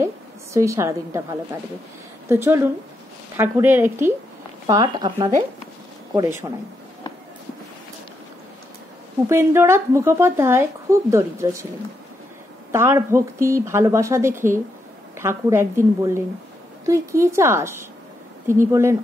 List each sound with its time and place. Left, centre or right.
0.0 s a woman's voice: centre
9.3 s speech: centre
12.7 s speech: centre